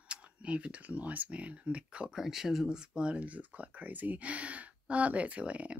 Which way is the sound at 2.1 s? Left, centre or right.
Centre.